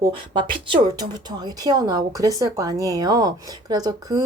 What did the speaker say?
막 핏줄 울퉁불퉁하게 튀어나오고 그랬을 거 아니에요. 그래서 그